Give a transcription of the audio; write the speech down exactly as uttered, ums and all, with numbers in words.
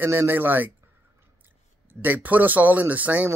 And then they like, they put us all in the same